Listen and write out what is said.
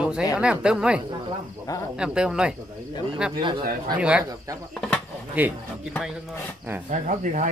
ใส่เอาน้ำเติมหน่อย น้ำเติมหน่อย น้ำ นี่เหรอ นี่ กินไหมข้างนอก ไปเขาสิไทย